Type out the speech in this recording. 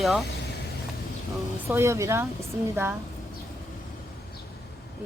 소엽이랑 있습니다.